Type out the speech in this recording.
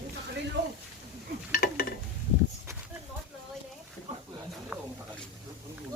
ขึ้นรถเลยเล็ก